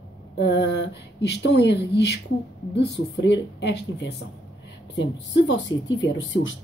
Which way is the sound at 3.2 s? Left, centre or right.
Left.